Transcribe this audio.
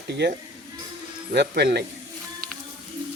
வேப்பெண்ணெய்.